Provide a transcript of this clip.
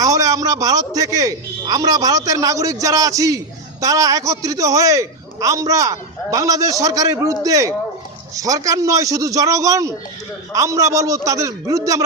তাহলে আমরা ভারত থেকে, আমরা ভারতের নাগরিক যারা আছি তারা একত্রিত হয়ে আমরা বাংলাদেশ সরকারের বিরুদ্ধে, সরকার নয় শুধু জনগণ, আমরা বলবো তাদের বিরুদ্ধে আমরা।